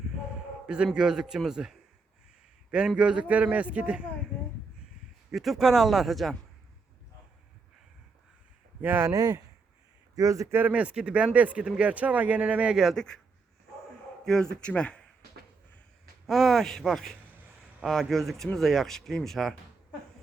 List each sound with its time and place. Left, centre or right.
0.9 s speech: centre
2.7 s speech: centre
5.3 s speech: centre
8.8 s speech: right
9.1 s speech: right
10.2 s a man's voice: right
10.9 s speech: centre
12.7 s speech: centre
14.3 s speech: centre
16.2 s speech: centre